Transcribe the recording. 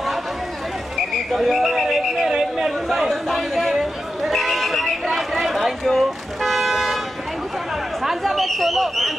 Right में अर्जुन भाई। Thank you. Khan साहब एक सोलो।